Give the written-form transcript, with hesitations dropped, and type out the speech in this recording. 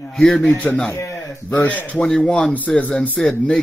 Hear me tonight. Yes, verse 21 says, and said,